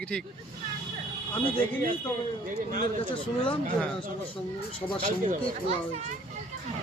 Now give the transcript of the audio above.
ঠিক? আমি দেখিনি, তবে অন্যের কাছে শুনলাম যে হ্যাঁ, সবার সম্মুখেই খোলা হয়েছে।